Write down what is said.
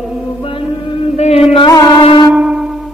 वंदना।